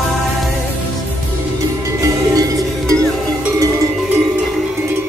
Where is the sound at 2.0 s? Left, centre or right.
Right.